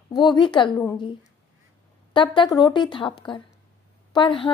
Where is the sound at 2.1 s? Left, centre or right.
Left.